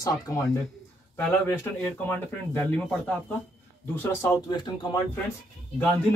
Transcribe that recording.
7 command है। पहला western air command friend Delhi में पड़ता है आपका। दूसरा south western command friends Gandhi।